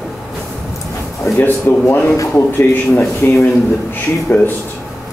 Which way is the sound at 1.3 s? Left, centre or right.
Left.